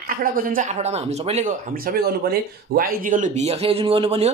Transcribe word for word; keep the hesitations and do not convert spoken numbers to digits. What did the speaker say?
आठवटा क्वेसन छ, आठवटामा हामीले सबैले हामीले सबै गर्नुपर्ने। Y is equal to V X assume गर्नुपर्ने हो।